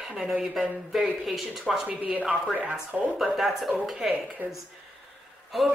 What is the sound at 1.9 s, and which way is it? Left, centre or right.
Speech, right.